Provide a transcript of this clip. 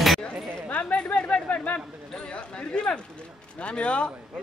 Ma'am wait wait wait wait ma'am, Kirti ma'am. Ma'am yo.